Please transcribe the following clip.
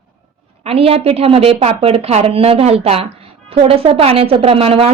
आणि या पिठामध्ये पापड खार न घालता थोडंसं पाण्याचं प्रमाण.